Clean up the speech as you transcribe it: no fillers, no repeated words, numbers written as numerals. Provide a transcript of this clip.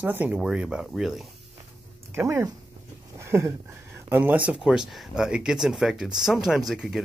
Nothing to worry about, really. Come here. Unless, of course, it gets infected. Sometimes it could get